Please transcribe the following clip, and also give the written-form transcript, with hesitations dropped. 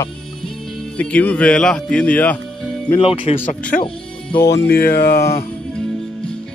Tikim vela tih a ni a, min lo thlir sak theuh dawn nia.